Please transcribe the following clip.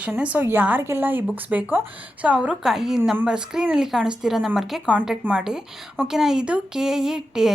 So ಯಾರಿಗೆಲ್ಲ ಈ books ಬೇಕೋ, ಸೊ ಅವರು ಈ ನಂಬರ್, ಸ್ಕ್ರೀನಲ್ಲಿ ಕಾಣಿಸ್ತಿರೋ ನಂಬರ್ಗೆ ಕಾಂಟ್ಯಾಕ್ಟ್ ಮಾಡಿ, ಓಕೆನಾ? ಇದು KET.